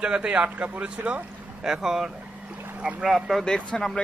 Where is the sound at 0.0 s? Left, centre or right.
Right.